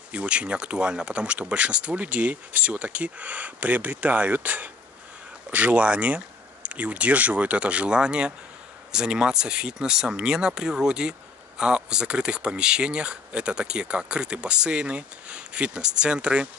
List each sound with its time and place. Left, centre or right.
0.1 s speech: right